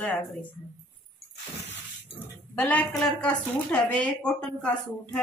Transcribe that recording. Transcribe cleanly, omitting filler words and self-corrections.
Black colour का suit है बे, cotton का सूट है।